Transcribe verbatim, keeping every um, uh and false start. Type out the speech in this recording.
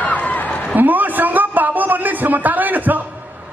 मसँग बाबु बन्ने क्षमता रहेनछ।